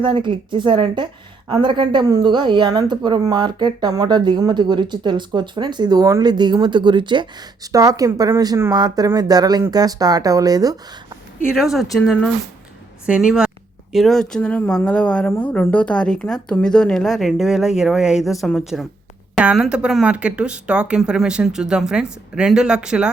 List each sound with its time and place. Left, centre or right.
0.0 s a woman's voice: right
11.4 s speech: centre